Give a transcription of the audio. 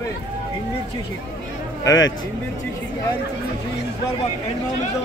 Bin bir çeşit. Evet. Bin bir çeşit her türlü şeyimiz var bak, elmamız da.